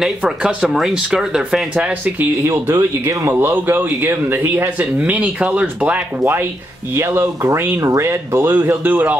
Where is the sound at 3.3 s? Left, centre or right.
Right.